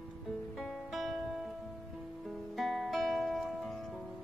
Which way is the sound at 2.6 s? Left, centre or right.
Centre.